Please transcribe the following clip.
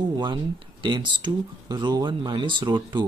1 tends to rho 1 minus rho 2.